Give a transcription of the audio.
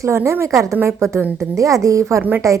లోనే మీకు అర్థమైపోతుంటుంది అది ఫర్మెంట్.